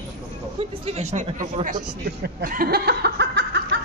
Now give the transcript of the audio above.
Хуй ты сливочный, кашечный.